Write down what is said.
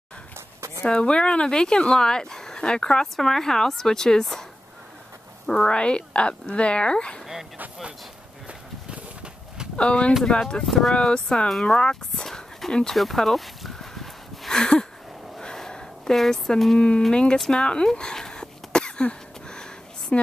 So we're on a vacant lot across from our house, which is right up there. Owen's about to throw some rocks into a puddle. There's the Mingus Mountain. Snow.